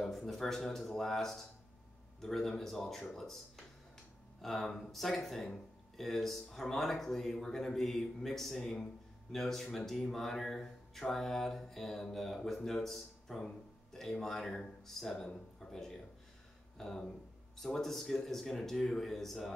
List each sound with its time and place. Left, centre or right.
0.0 s speech: centre